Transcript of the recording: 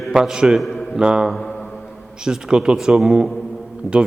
Patrzy na wszystko to, co mu